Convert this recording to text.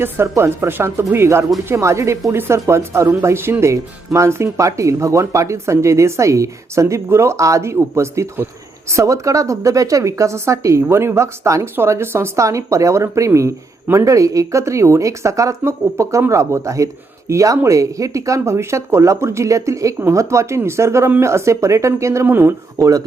सरपंच प्रशांत भुई, गारगोटीचे माजी डेप्युटी सरपंच अरुणभाई शिंदे, मानसिंग पाटील, भगवान पाटील, संजय देसाई, संदीप गुरव आदी उपस्थित होते. सवतकडा धबधब्याच्या विकासासाठी वन विभाग, स्थानिक स्वराज्य संस्था आणि पर्यावरणप्रेमी मंडळी एकत्र येऊन एक सकारात्मक उपक्रम राबवत आहेत. यामुळे हे ठिकाण भविष्यात कोल्हापूर जिल्ह्यातील एक महत्त्वाचे निसर्गरम्य असे पर्यटन केंद्र म्हणून ओळखले.